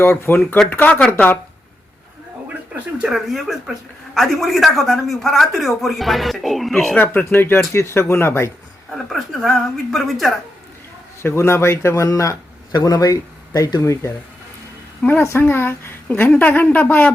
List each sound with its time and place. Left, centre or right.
0.0 s a man's voice: left
2.7 s a sound: centre
3.1 s speech: centre
7.0 s a man's voice: left
9.0 s speech: centre
11.2 s a man's voice: left
12.7 s speech: left
15.0 s a woman's voice: centre
15.4 s a man's voice: left